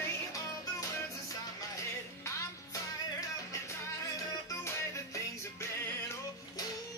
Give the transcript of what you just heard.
All the words inside my head. I'm fired up and tired of the way that things have been. Oh, ooh.